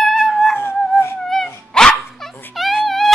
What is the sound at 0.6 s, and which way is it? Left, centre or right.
Music, left.